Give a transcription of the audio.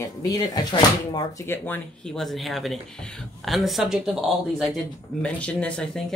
Beat it. I tried getting Mark to get one. He wasn't having it. On the subject of Aldi's, I did mention this, I think,